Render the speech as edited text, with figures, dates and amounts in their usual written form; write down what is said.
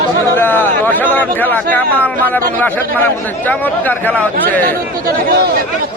অসাধারণ খেলা, কামাল মাল এবং রাশেদ মালের মধ্যে চমৎকার খেলা হচ্ছে।